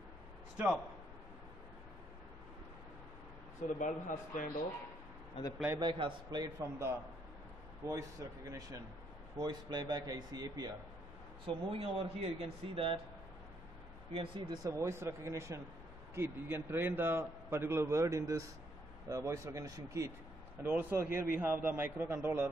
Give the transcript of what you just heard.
Stop. So the bulb has turned off and the playback has played from the voice recognition, voice playback IC APR. So moving over here, you can see this is a voice recognition kit. You can train the particular word in this voice recognition kit. And also here we have the microcontroller.